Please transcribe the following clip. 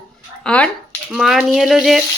আর মা নিয়ে এলো যে।